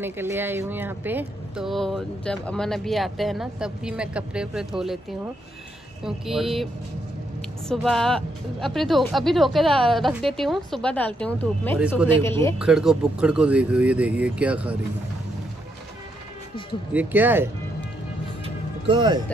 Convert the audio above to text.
के लिए आई हूँ यहाँ पे। तो जब अमन अभी आते हैं ना तब भी मैं कपड़े उपड़े धो लेती हूँ, क्योंकि सुबह अपने अभी धो के रख देती हूँ, सुबह डालती हूँ धूप में सूखने के लिए। बुखड़ को देखो, ये देखिए क्या खा रही है, ये क्या है, क्या है?